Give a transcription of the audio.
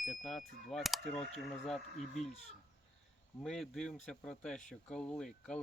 15-20 років назад і більше. Ми дивимося про те, що коли